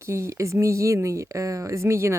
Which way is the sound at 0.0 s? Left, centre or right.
Right.